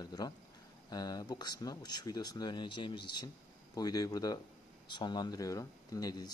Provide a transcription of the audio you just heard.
Drone. Bu kısmı uçuş videosunda öğreneceğimiz için bu videoyu burada sonlandırıyorum. Dinlediğiniz